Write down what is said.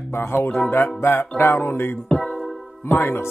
By holding that back down on the minus.